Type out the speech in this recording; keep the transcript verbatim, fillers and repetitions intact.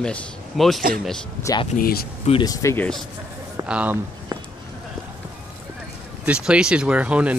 Most famous Japanese Buddhist figures. Um, this place is where Honen